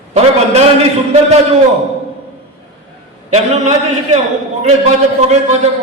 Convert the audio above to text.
તમે બંધારણની સુંદરતા જુઓ. એમને ના કહી શકે હું કોંગ્રેસ ભાજપ, કોંગ્રેસ ભાજપ.